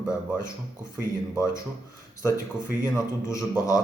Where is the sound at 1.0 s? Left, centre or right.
Centre.